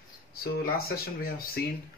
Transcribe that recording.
So last session we have seen